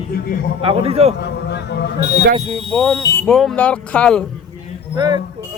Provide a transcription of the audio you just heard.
Agodi jo. Guys, bom, bom nar khal.